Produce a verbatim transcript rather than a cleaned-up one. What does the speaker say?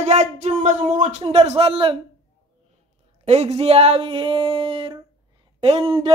ረጃጅም መዝሙሮች እንደርሳለን። እግዚአብሔር እንደ